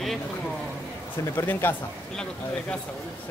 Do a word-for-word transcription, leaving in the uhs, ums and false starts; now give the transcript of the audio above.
Es como... Se me perdió en casa. Es la costumbre de casa, boludo.